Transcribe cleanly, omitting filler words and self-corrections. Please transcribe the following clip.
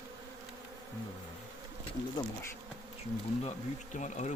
Bunda da var. Bunda da mı var? Şimdi bunda büyük ihtimal arı.